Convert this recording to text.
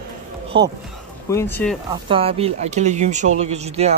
Xo'p, Quinchi avtomobil, akalar, yumshoqligi juda.